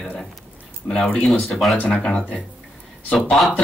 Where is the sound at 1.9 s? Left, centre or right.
Centre.